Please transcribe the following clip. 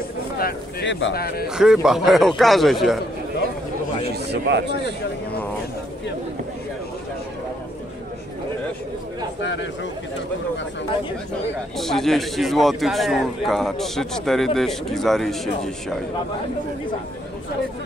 Chyba. Chyba, okaże się. Musisz zobaczyć. No. 30 zł szurka, 3-4 dyszki za rysie dzisiaj.